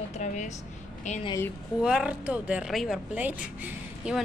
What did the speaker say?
Otra vez en el cuarto de River Plate. Y bueno.